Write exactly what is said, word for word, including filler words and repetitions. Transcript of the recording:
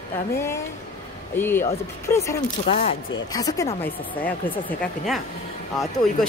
그다음에 이 어제 푸풀의 사랑초가 이제 다섯 개 남아 있었어요. 그래서 제가 그냥 어, 또 이거.